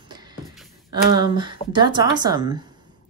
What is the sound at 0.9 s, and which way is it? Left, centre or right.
Speech, centre.